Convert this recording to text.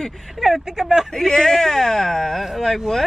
You gotta think about it. Yeah. Like what?